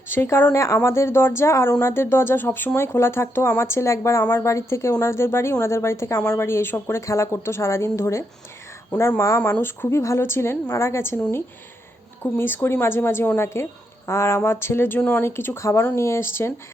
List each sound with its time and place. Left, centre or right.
0.1 s a woman's voice: left
0.6 s a woman's voice: left
4.4 s a woman's voice: left
12.2 s a woman's voice: left